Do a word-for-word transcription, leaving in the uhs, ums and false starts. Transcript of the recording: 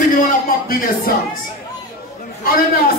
Singing one of my biggest songs. And then I